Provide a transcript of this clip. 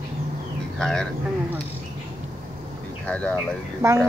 2ខែណា ហ្នឹងហើយ 2ខែចាឥឡូវយើង បង។